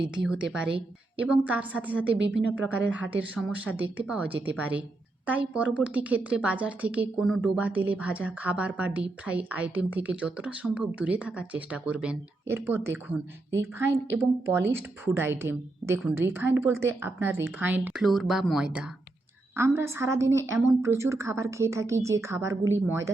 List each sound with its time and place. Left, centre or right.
0.2 s a woman's voice: centre